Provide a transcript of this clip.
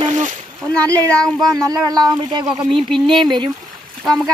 ഒന്ന് നല്ല ഇതാകുമ്പോൾ, നല്ല വെള്ളമാകുമ്പോഴത്തേക്കൊക്കെ മീൻ പിന്നെയും വരും. അപ്പോൾ നമുക്ക്.